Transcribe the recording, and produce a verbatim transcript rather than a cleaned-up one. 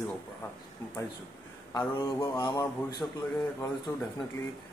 দিব পৰা পাৰিছোঁ আৰু আমাৰ ভৱিষ্যতলৈকে কলেজটো ডেফিনেটলি।